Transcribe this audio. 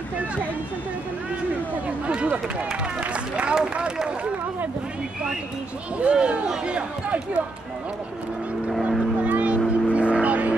Cioè, mi saltano quello di Bravo Fabio! Non avrebbero saltato come ci Via, dai, tira! Particolare.